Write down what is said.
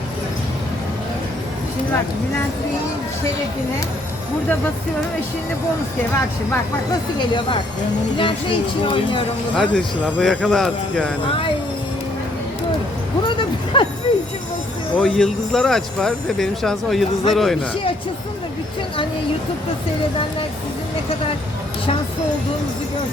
Şimdi bak, Bülent Bey'in şerefine burada basıyorum ve şimdi bonus geliyor. Bak şimdi, bak bak nasıl geliyor bak. Bülent Bey için oynuyorum bunu. Hadi Işıl abla, yakala artık yani. Ay dur. Bunu da Bülent Bey için basıyorum. O yıldızları aç bari de benim şansım o yıldızları oyna. Hadi bir şey açılsın da bütün hani YouTube'da seyredenler sizin ne kadar şanslı olduğunuzu görsün.